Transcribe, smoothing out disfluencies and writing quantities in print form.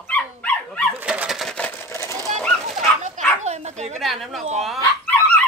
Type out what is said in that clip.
Ừ. Nó giữ mà. Thực ra thì không phải là nó cắn người mà kiểu vì cái đàn em nó có.